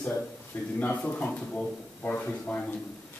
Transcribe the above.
Said they did not feel comfortable Barclays buying in.